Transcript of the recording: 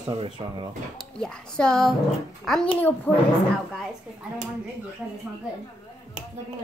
It's not very strong at all. Yeah, so I'm gonna go pour this out, guys, because I don't want to drink it because it's not good. Look.